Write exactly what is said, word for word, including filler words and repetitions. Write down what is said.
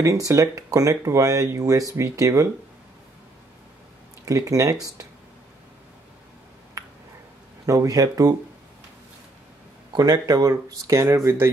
Screen, select connect via U S B cable, click next. Now we have to connect our scanner with the